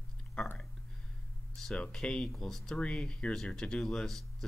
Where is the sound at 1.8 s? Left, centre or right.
Centre.